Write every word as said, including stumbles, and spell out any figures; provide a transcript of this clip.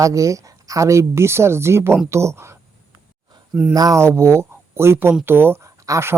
লাগে। আর এই বিচার যে পর্যন্ত না হব, ওই পর্যন্ত আশা।